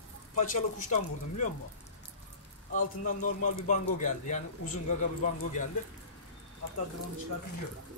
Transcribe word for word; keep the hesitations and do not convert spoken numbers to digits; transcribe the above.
Paçalı kuştan vurdum biliyor musun? Altından normal bir bango geldi. Yani uzun gaga bir bango geldi. Hatta drone'u çıkartayım.